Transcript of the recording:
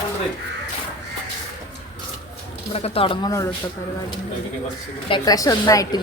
ഇവിടൊക്കെ തുടങ്ങണുള്ളൂ കേട്ടോ പരിപാടി. ഡെക്കറേഷൻ ഒന്നും ആയിട്ടില്ല.